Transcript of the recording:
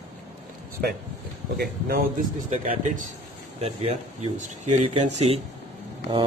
It's fine. Okay, now this is the cartridge that we are used. Here you can see.